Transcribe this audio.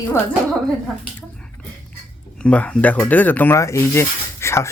হজম হবে না। বাহ, দেখো, দেখেছো তোমরা এই যে।